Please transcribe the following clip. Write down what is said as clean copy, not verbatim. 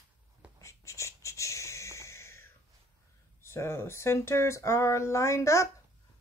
So centers are lined up.